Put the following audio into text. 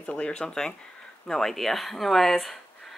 Or something. No idea. Anyways.